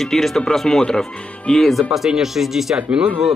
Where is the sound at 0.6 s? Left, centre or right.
Centre.